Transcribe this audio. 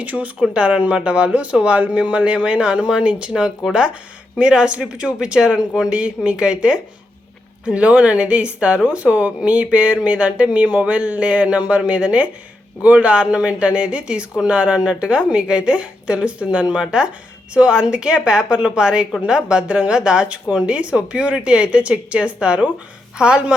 చూసుకుంటారనమాట వాళ్ళు. సో వాళ్ళు మిమ్మల్ని ఏమైనా అనుమానించినా కూడా మీరు ఆ స్లిప్ చూపించారనుకోండి, మీకైతే లోన్ అనేది ఇస్తారు. సో మీ పేరు మీద, అంటే మీ మొబైల్ నెంబర్ మీదనే గోల్డ్ ఆర్నమెంట్ అనేది తీసుకున్నారు అన్నట్టుగా మీకైతే తెలుస్తుందన్నమాట. సో అందుకే పేపర్లో పారేయకుండా భద్రంగా దాచుకోండి. సో ప్యూరిటీ అయితే చెక్ చేస్తారు. హాల్.